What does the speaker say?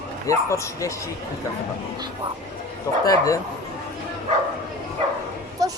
Jest 130 kilka chyba. To wtedy.